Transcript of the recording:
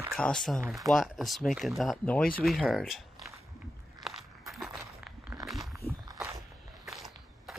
Castle, what is making that noise we heard?